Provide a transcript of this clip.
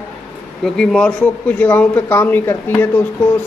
क्योंकि मॉर्फो कुछ जगहों पे काम नहीं करती है, तो उसको